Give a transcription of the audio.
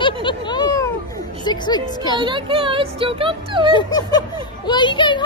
6 weeks, Ken. I don't care, I still come to it. Where are you going?